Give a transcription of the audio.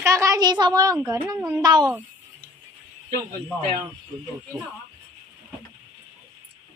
Cái gì sao mà cái nó đâu.